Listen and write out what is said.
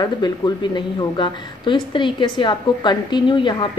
बिल्कुल भी नहीं होगा। तो इस तरीके से आपको कंटिन्यू यहाँ पे।